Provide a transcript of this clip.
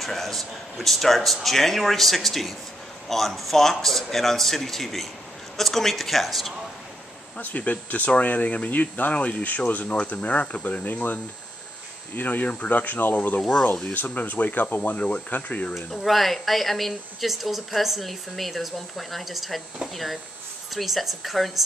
Alcatraz, which starts January 16th on Fox and on Citytv. Let's go meet the cast. Must be a bit disorienting. I mean, you not only do shows in North America, but in England, you know, you're in production all over the world. You sometimes wake up and wonder what country you're in. Right. I mean, just also personally for me, there was one point I just had, you know, 3 sets of currency.